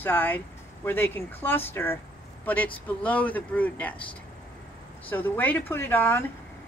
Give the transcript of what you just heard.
Side where they can cluster, but it's below the brood nest. So the way to put it on